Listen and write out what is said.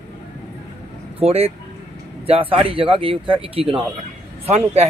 थोह्ड़े जां साढ़ी जगह गेई उत्थै 21 कनाल, सानूं पैसे।